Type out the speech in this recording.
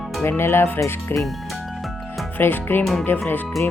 Vanilla fresh cream. Fresh cream ఉంటే fresh cream.